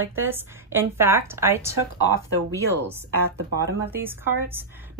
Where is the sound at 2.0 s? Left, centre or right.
Centre.